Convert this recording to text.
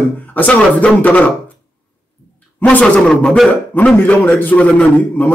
Asaka bavideo mutakala. Mwasi aza malamu mabe. Mama Emilie yango nayebi soki aza nani mama.